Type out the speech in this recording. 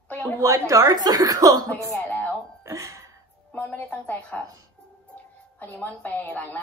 What dark circles? ไปกันใหญ่แล้ว ม่อนไม่ได้ตั้งใจค่ะ พอดีม่อนไปล้างหน้า